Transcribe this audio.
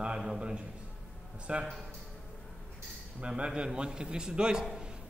Ou abrangência, tá certo? Então, a média harmônica entre esses dois.